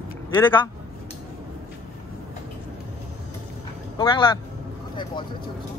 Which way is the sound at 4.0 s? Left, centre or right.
Centre.